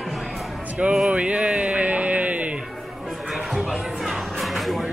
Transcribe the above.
Let's go! Yay!